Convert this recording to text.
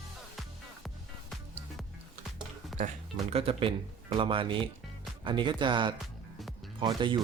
อ่ะมันก็จะเป็นประมาณนี้ อันนี้ก็จะ พอจะอยู่